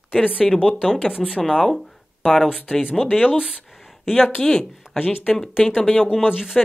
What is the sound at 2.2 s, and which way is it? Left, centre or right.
Speech, centre.